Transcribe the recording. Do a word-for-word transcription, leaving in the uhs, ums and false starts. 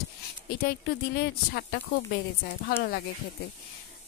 এটা একটু দিলে স্বাদটা খুব বেড়ে যায়, ভালো লাগে খেতে।